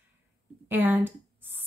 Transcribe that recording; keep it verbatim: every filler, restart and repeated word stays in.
And